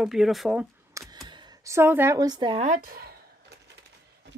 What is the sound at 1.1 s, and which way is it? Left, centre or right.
Camera, right.